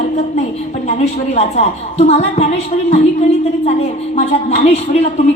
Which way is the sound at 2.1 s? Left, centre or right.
Left.